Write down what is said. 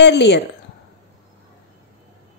Earlier.